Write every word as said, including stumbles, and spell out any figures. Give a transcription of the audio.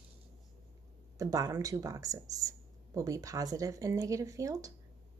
The bottom two boxes will be positive and negative field,